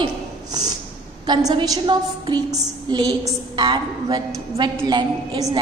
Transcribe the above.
Conservation of creeks, lakes and wetland is